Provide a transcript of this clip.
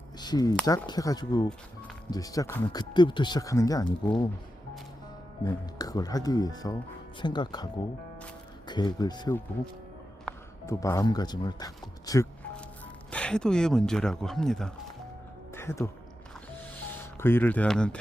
시작해가지고 이제 시작하는 그때부터 시작하는 게 아니고, 네, 그걸 하기 위해서 생각하고 계획을 세우고 또 마음가짐을 닦고, 즉 태도의 문제라고 합니다. 태도. 그 일을 대하는.